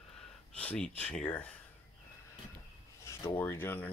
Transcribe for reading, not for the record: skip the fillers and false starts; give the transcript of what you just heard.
Seats here. Storage underneath.